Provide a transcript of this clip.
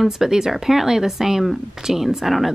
But these are apparently the same jeans. I don't know.